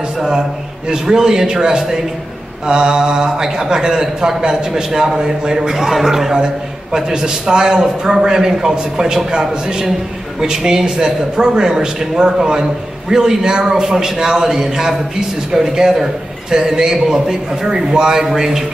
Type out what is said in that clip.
Is really interesting. I'm not going to talk about it too much now, but later we can tell you more about it. But there's a style of programming called sequential composition, which means that the programmers can work on really narrow functionality and have the pieces go together to enable a very wide range of